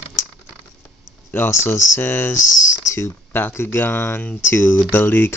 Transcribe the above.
It also says 2 Bakugan, 2 ability